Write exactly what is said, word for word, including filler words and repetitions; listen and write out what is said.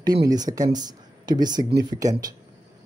Milliseconds to be significant.